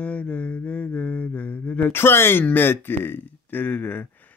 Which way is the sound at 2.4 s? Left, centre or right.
Left.